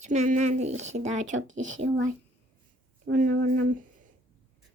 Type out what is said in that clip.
Çimenler de işi daha çok işi var. Bunu.